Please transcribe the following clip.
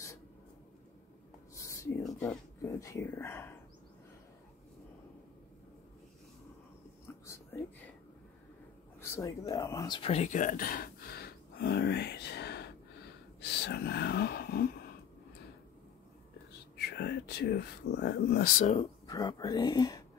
Sealed up good here. Looks like that one's pretty good. All right. So now, just try to flatten this out properly.